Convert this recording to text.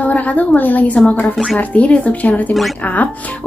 Wabarakatuh. Kembali lagi sama aku Raffi Suharti di YouTube channel Team Makeup.